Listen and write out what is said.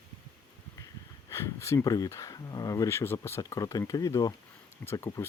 Всім привіт! Вирішив записати коротеньке відео. Це купив.